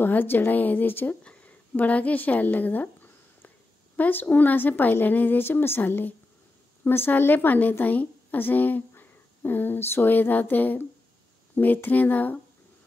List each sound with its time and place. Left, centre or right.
0.0 s speech: left
1.2 s a sound: left
1.8 s speech: left
6.8 s a woman's voice: left
7.1 s a woman's voice: left